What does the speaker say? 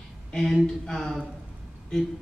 And it